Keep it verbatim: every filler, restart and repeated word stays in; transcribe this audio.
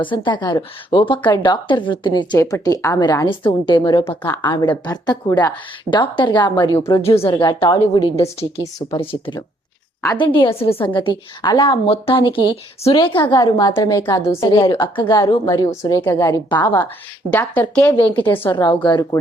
వసంత గారు ఓ పక్క డాక్టర్ వృత్తిని చేపట్టి ఆమె రాణిస్తూ ఉంటే, మరోపక్క ఆవిడ భర్త కూడా డాక్టర్గా మరియు ప్రొడ్యూసర్గా టాలీవుడ్ ఇండస్ట్రీకి సుపరిచితులు. అదండి అసలు సంగతి. అలా మొత్తానికి సురేఖ గారు మాత్రమే కాదు, సురేఖ గారు అక్కగారు మరియు సురేఖ గారి బావ డాక్టర్ కె వెంకటేశ్వరరావు గారు కూడా.